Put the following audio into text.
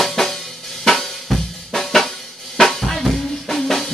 I used to.